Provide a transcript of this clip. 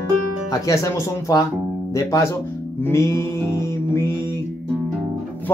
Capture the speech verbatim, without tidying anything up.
Aquí hacemos un fa de paso, mi, mi,